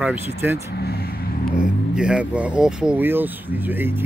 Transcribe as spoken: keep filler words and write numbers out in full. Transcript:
Privacy tint. Uh, you have uh, all four wheels. These are eighteen.